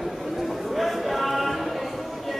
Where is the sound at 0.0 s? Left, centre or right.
Centre.